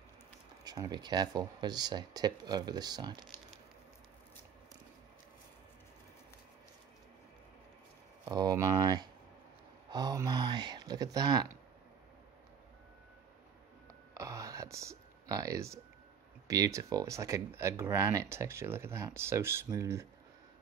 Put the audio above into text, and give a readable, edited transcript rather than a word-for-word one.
I'm trying to be careful. What does it say? Tip over this side. Oh my. Oh my. Look at that. Oh, that is beautiful. It's like a granite texture. Look at that. So smooth.